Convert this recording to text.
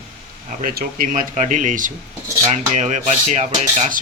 આપણે ચોકીમાં જ કાઢી લઈશું, કારણ કે હવે પાછી આપણે ચાસણી.